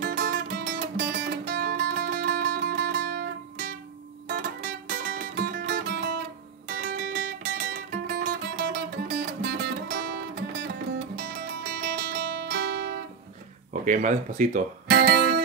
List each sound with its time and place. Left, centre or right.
0.0 s music: right
11.2 s guitar: right
13.8 s speech: right